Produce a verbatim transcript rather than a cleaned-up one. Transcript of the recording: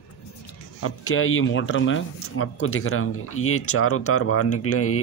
अब क्या ये मोटर में आपको दिख रहे होंगे, ये चारों तार बाहर निकले।